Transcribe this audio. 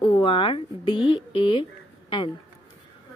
Jordan.